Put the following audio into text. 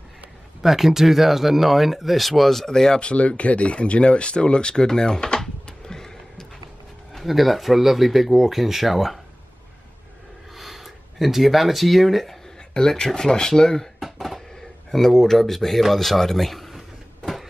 Back in 2009, this was the absolute kiddie, and you know, it still looks good now. Look at that for a lovely big walk-in shower. Into your vanity unit, electric flush loo, and the wardrobe is here by the side of me.